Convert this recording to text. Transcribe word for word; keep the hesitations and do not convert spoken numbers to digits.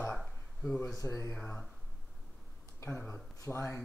Who was a uh, kind of a flying.